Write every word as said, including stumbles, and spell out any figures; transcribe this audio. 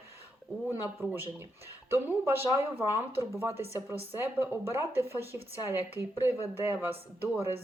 у напруженні. Тому бажаю вам турбуватися про себе, обирати фахівця, який приведе вас до результату.